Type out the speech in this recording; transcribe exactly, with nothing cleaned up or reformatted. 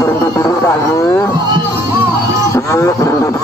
Berhenti dulu, Pak. Berhenti.